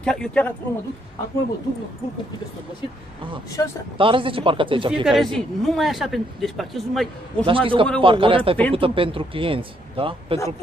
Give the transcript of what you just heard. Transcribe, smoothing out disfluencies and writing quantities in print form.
Eu chiar acolo mă duc, mă culc un pic, că sunt obosit. Și asta. Dar în rest de ce parcați aici în fiecare zi? Numai așa, deci parchez numai o jumătate de oră, o oră asta e făcută pentru clienți, da? Pentru